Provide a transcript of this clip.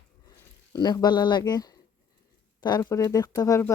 অনেক ভালা লাগে। তারপরে দেখতা পারবা।